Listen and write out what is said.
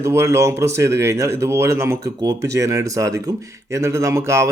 ഇതുപോലെ long press ചെയ്ത് കഴിഞ്ഞാൽ ഇതുപോലെ നമുക്ക് കോപ്പി ചെയ്യാനായിട്ട് സാധിക്കും. എന്നിട്ട് നമുക്ക്